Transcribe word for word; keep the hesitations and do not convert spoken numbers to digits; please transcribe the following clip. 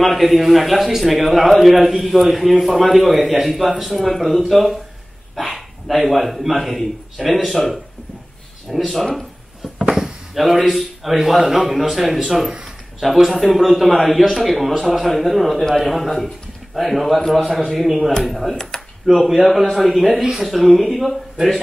Marketing en una clase y se me quedó grabado. Yo era el típico ingeniero informático que decía: si tú haces un buen producto, bah, da igual, el marketing, se vende solo. ¿Se vende solo? Ya lo habréis averiguado, ¿no? Que no se vende solo. O sea, puedes hacer un producto maravilloso que como no salgas a venderlo no te va a llamar nadie, ¿vale? No, va, no vas a conseguir ninguna venta, ¿vale? Luego, cuidado con las vanity metrics, esto es muy mítico, pero este